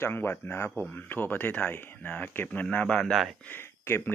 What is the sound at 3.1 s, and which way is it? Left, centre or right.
Speech, centre.